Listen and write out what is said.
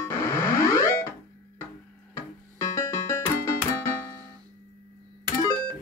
(no speech)